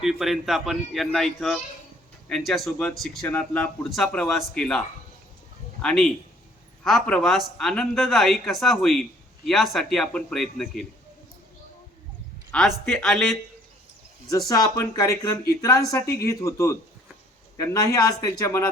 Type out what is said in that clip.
पर्यंत आपण यांना इथं यांच्यासोबत शिक्षणातला पुढचा प्रवास केला आणि हा प्रवास आनंददायी कसा होईल यासाठी आपण प्रयत्न केले. आज ते आलेत. जसं आपण कार्यक्रम इतरांसाठी घेत होतो, त्यांनाही आज त्यांच्या मनात.